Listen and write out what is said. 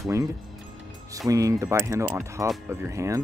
Swinging the bite handle on top of your hand.